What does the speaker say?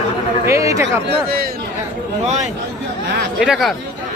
এইটা কার আপনার? এটা কার?